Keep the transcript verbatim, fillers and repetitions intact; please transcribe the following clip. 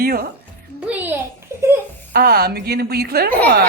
O? Bıyık. Aa, Müge'nin bıyıkları mı var?